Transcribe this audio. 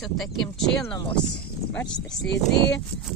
От таким чином, ось, бачите, сліди.